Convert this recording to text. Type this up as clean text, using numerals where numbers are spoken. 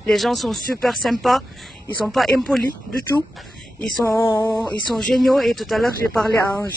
Les gens sont super sympas, ils sont pas impolis du tout. Ils sont géniaux. Et tout à l'heure, j'ai parlé à un